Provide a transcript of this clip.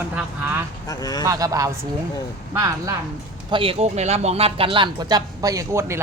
ทักหา ทักหา มากับอ่าวสูง เออ มาร้านพระเอกโอ๊กนี่ละมองนัดกันร้านก๋วยจั๊บพระเอกโอ๊ตนี่